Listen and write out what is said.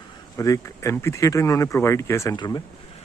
और एक amphi theatre इन्होंने प्रोवाइड किया है सेंटर में।